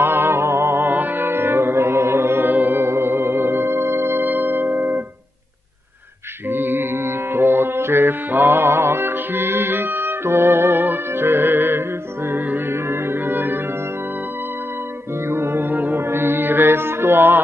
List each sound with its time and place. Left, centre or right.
0.0 s music: right
6.5 s mantra: right
12.3 s music: right
15.2 s music: right